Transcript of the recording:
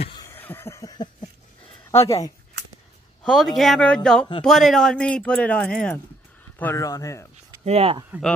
Okay. Hold the camera. Don't put it on me. Put it on him. Put it on him. Yeah.